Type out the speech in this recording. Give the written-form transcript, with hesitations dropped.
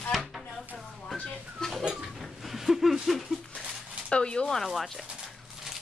I don't even know if I want to watch it. Oh, you'll want to watch it.